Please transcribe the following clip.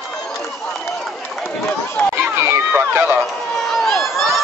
Kiki Frontela.